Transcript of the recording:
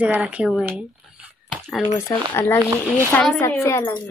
जगह रखे हुए हैं और वो सब अलग है, ये साड़ी सबसे अलग है।